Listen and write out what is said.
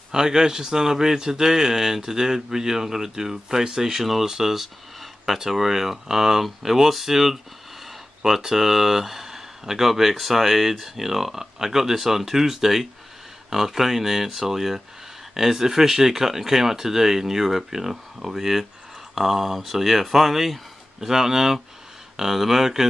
Hi guys, just another video today, and today's video I'm gonna do PlayStation All-Stars Battle Royale. It was sealed, but I got a bit excited. You know, I got this on Tuesday. I was playing it, so yeah. And it's officially came out today in Europe, you know, over here. So yeah, finally, it's out now. The Americans.